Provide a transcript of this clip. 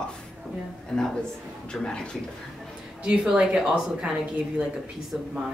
Yeah. And that was dramatically different. Do you feel like it also kind of gave you like a peace of mind?